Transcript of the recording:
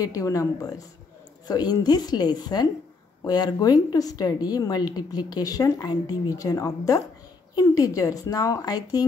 Negative numbers. So in this lesson we are going to study multiplication and division of the integers. Now I think.